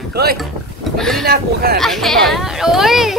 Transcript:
เฮ้ย มันไม่ได้น่ากลัวขนาดนั้นหน่อย โอ้ย